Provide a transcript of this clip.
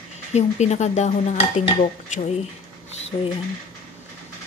Yung pinakadahon ng ating bok choy. So, yan.